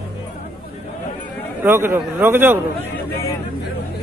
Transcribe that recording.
रुक रुक रुक जाओ, रुक।